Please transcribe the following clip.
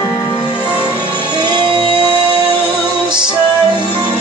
Eu sei.